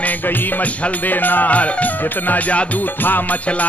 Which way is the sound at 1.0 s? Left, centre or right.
Left.